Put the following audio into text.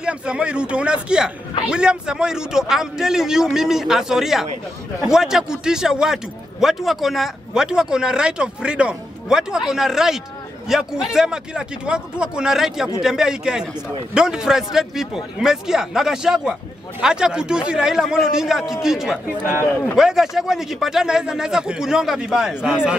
William Samoei Ruto, unasikia? William Samoei Ruto, I'm telling you, mimi Asoria, wacha kutisha watu. Watu wako na right of freedom. Watu wako na right ya kusema kila kitu. Watu wako na right ya kutembea hii Kenya. Don't frustrate people. Umesikia? Na Gachagua, acha kutusi Raila Amolo Odinga kikichwa. Wewe Gachagua, nikipatana naweza kukunyonga vibaya.